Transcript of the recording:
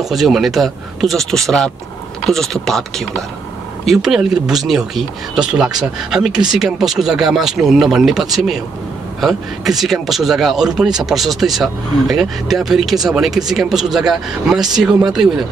खोज्यौँ भने त त्यो जस्तो श्राप, त्यो जस्तो पाप के होला र? यो पनि अलिकति बुझ्ने हो कि जस्तो लाग्छ। हामी कृषि क्याम्पसको जग्गा मास्नुहुन्न भन्ने पक्षमै हौँ। कृषि क्याम्पसको जग्गा अरू पनि छ, प्रशस्तै छ होइन। त्यहाँ फेरि के छ भने कृषि क्याम्पसको जग्गा मासिएको मात्रै होइन।